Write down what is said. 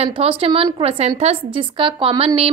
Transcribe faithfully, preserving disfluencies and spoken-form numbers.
ज़ैंथोस्टेमन क्रिसेंथस, जिसका common name.